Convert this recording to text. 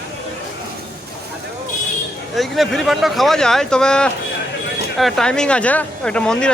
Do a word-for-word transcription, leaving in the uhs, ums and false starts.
এইখানে ফ্রি পানটা খাওয়া যায়, তবে একটা টাইমিং আছে, একটা মন্দির।